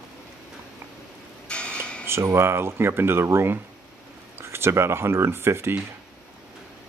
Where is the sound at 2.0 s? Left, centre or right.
Right.